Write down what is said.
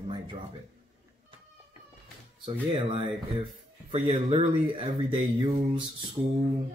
You might drop it. So yeah, like if for your literally everyday use, school,